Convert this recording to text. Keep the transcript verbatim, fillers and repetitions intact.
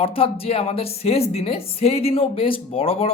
অর্থাৎ যে আমাদের শেষ দিনে, সেই দিনও বেশ বড় বড়।